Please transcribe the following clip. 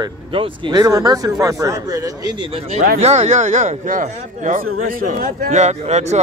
Goat skin. Native American fry bread. That's Indian. That's native. Yeah. What's your restaurant? Yeah, that's.